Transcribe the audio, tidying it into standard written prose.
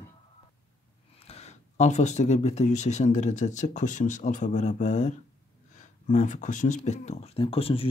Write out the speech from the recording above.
Alfa üstəgəl beta 180 dərəcədirsə, kosinus alfa bərabər mənfi kosinus beta olur. Demək, kosinus.